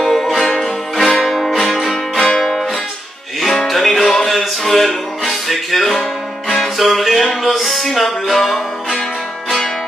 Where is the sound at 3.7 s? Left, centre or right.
Centre.